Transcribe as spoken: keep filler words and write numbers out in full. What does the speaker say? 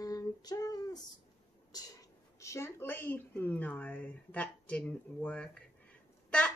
And just gently, no, that didn't work. That